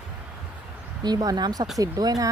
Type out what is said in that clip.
มีบ่อน้ำศักดิ์สิทธิ์ด้วยนะ